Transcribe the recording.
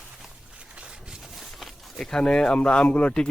এখানে আমরা আমগুলো টিকিট।